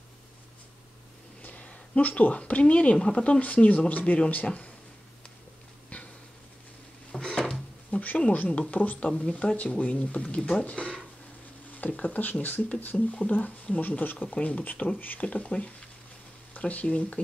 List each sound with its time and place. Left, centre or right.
1.4 s speech: left
7.1 s a sound: centre
7.9 s a sound: left
8.2 s speech: left
9.2 s speech: left
12.9 s speech: centre
13.3 s speech: left